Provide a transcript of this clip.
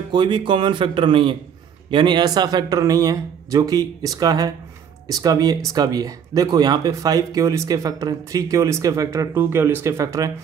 कोई भी common factor नहीं है, यानी ऐसा फैक्टर नहीं है जो कि इसका है, इसका भी है, इसका भी है। देखो यहाँ पे 5 केवल इसके फैक्टर हैं, 3 केवल इसके फैक्टर है, 2 केवल इसके फैक्टर हैं।